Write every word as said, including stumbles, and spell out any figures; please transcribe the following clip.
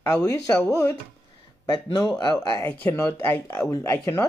I wish I would, but no, I, I cannot. I, I will. I cannot.